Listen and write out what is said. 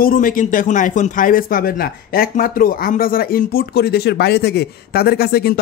শোরুমে কিন্তু এখন আইফোন 5s পাবেন না, একমাত্র আমরা যারা ইনপুট করি দেশের বাইরে থেকে তাদের কাছে কিন্তু।